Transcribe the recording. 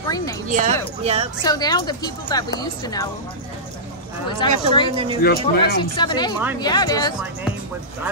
Screen names too. Yep. So now the people that we used to know. Oh, is that straight? We have to learn their new name. Yes, ma'am. 4, 6, 7, 8. Mine was just Yeah, it is. My name with, I